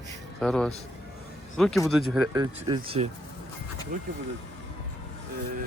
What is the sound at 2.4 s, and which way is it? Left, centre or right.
Speech, centre.